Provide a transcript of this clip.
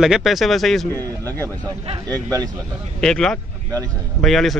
लगे पैसे वैसे ही इसमें? लगे भाई साहब, 1,42 लगा। 1,42,000।